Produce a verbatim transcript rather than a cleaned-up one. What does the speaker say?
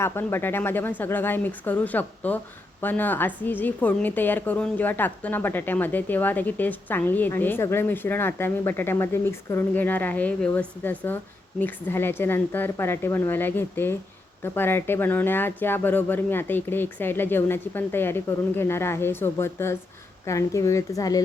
आपण बटाट्यामध्ये पण सगळं काही मिक्स करू शकतो, पण अशी जी फोडणी तयार करून जेव्हा टाकतो ना बटाट्यामध्ये तेव्हा त्याची टेस्ट चांगली येते. आणि सगळं मिश्रण आता मी बटाट्यामध्ये मिक्स करून घेणार आहे. व्यवस्थित असं मिक्स झाल्याच्या नंतर पराठे बनवायला घेते. तर पराठे बनवण्याच्या बरोबर मी आता इकडे एक साईडला जेवणाची पण तयारी करून घेणार आहे सोबतच, कारण की वेळ तर झालेला.